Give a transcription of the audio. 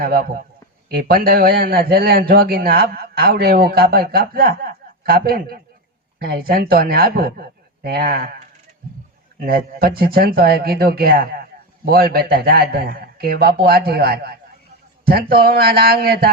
બાપુ એ 15 વર્ષના છેલ્લે જોગીને આવડે એવું કાપડ કાપતા કાપીને સંતોને આપ્યું ને આ ને પછી સંતોએ કીધું કે આ બોલ બેટા જા કે બાપુ આથી વાત. સંતો હમણાં ડાંગે.